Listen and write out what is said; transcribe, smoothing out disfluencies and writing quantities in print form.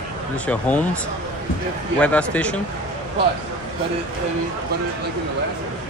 This is your home's weather station. But it like in the last.